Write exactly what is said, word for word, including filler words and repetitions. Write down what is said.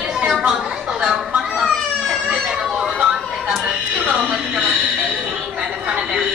Use their rumps, although much less expensive than the wobbegong. They've got those two little whisker-looking things hanging by the front of their